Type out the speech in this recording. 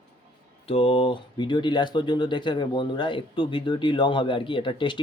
তো ভিডিওটি লাস্ট পর্যন্ত দেখতে থাকবে বন্ধুরা, একটু ভিডিওটি লং হবে আর কি, এটা টেস্টিং।